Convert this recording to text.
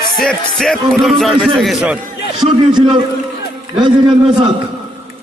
Safe safe প্রথম shot মেসাকের shot. Shoot নিয়েছিল Nigerian মেসাক।